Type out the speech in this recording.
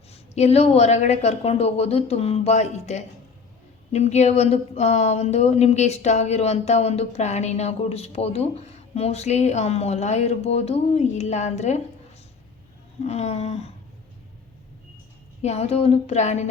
ಎಲ್ಲೋ ಹೊರಗಡೆ ಕರ್ಕೊಂಡು ಹೋಗೋದು ತುಂಬ ಇದೆ. ನಿಮಗೆ ಒಂದು ನಿಮಗೆ ಇಷ್ಟ ಆಗಿರುವಂಥ ಒಂದು ಪ್ರಾಣಿನ ಕೂಡಿಸ್ಬೋದು. ಮೋಸ್ಟ್ಲಿ ಮೊಲ ಇರ್ಬೋದು, ಇಲ್ಲ ಅಂದರೆ ಯಾವುದೋ ಒಂದು ಪ್ರಾಣಿನ.